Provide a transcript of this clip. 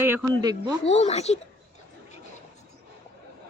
এখন দেখবো। ও মাসি।